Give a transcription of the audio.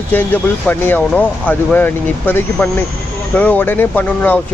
Changeable பண்ணி ஆகணும். அது நீங்கள் இப்போதைக்கு பண்ணி இப்போ உடனே பண்ணணும்னு அவசியம்.